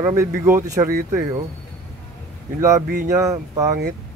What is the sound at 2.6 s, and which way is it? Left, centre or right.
Speech, centre.